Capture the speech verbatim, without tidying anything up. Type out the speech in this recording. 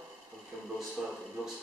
Артем Белстат, Белстат.